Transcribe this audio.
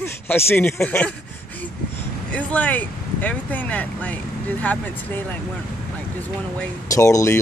I seen you. It's like everything that like just happened today, like went, like just went away. Totally.